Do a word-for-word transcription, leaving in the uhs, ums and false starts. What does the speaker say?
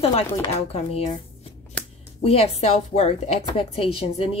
The likely outcome here. We have self-worth, expectations, and the